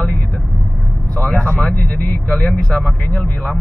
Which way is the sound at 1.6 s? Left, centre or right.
Left.